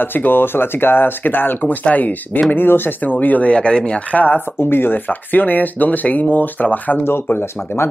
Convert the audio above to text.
Chicos, hola chicas, ¿qué tal? ¿Cómo estáis? Bienvenidos a este nuevo vídeo de Academia Hub, un vídeo de fracciones donde seguimos trabajando con las matemáticas.